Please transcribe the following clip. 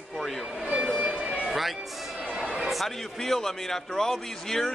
For you. Right. How do you feel? I mean, after all these years.